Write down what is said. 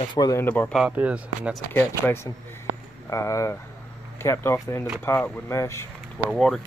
That's where the end of our pipe is, and that's a catch basin. I capped off the end of the pipe with mesh to where water